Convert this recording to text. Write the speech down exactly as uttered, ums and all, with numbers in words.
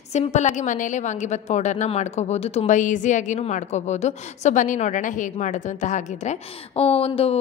ಸಿಂಪಲಾಗಿ ಮನೆಯಲ್ಲೇ ವಾಂಗಿಬಾತ್ ಪೌಡರ್ನ ಮಾಡ್ಕೋಬೋದು, ತುಂಬ ಈಸಿಯಾಗಿಯೂ ಮಾಡ್ಕೋಬೋದು. ಸೊ ಬನ್ನಿ ನೋಡೋಣ ಹೇಗೆ ಮಾಡೋದು ಅಂತ. ಹಾಗಿದ್ರೆ ಒಂದು.